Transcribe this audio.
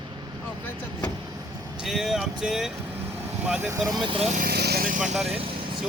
काय चाललंय? हे आमचे माझे परममित्र गणेश भंडारे.